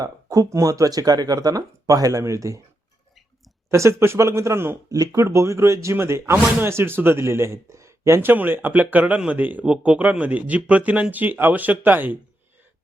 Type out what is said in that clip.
खूप महत्त्वाचे कार्य करताना पाहायला मिळते. तसेच पशुपालक मित्रांनो, लिक्विड बोविग्रो HG मध्ये अमायनो ॲसिड सुद्धा दिलेले आहेत. यांच्यामुळे आपल्या करडांमध्ये व कोकरांमध्ये जी प्रथिनांची आवश्यकता आहे.